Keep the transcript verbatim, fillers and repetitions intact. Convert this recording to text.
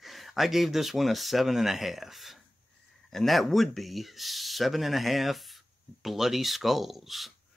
I gave this one a seven and a half. And that would be seven and a half bloody skulls.